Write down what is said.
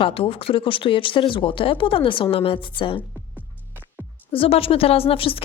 Szatów, który kosztuje 4 zł, podane są na metce. Zobaczmy teraz na wszystkie.